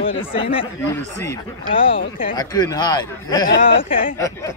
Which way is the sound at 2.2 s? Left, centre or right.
Centre.